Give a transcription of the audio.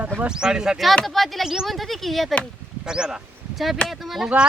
बस. 7.5. चहा चपातीला घे म्हणत होती की येतानी. कशाला? चहा प्या तुम्हाला. उगा.